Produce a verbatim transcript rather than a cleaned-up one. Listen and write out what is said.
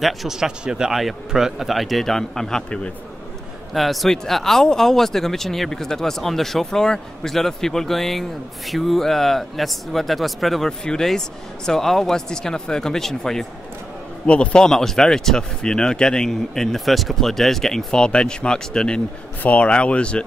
The actual strategy that I that I did, I'm, I'm happy with. Uh, sweet. Uh, how, how was the competition here? Because that was on the show floor with a lot of people going, few, uh, that's what that was spread over a few days. So how was this kind of uh, competition for you? Well, the format was very tough, you know, getting in the first couple of days, getting four benchmarks done in four hours at